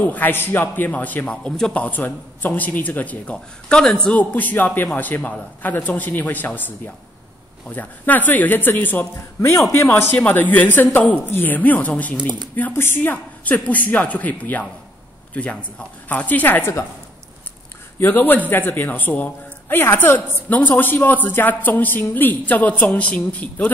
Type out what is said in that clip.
物还需要鞭毛纤毛，我们就保存中心粒这个结构。高等植物不需要鞭毛纤毛了，它的中心粒会消失掉。好，这样。那所以有些证据说，没有鞭毛纤毛的原生动物也没有中心粒，因为它不需要，所以不需要就可以不要了，就这样子。好，接下来这个有一个问题在这边哦，说，哎呀，这浓稠细胞质加中心粒叫做中心体，对不对？